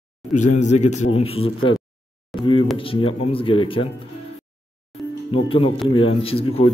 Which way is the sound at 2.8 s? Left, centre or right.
Left.